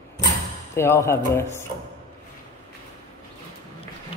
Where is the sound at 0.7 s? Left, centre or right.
Centre.